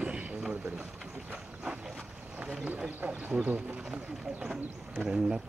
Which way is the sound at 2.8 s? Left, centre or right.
Right.